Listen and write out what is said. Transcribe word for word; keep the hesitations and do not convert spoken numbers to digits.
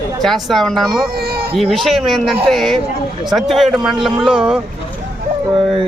చేస్తూ ఉన్నాము. ఈ విషయం ఏంటంటే, సత్యవేడు మండలంలో.